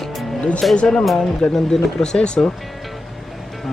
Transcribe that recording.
Dun sa isa naman, ganun din ang proseso.